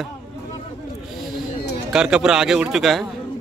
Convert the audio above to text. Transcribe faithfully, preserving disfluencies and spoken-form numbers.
कर का पूरा आगे उड़ चुका है।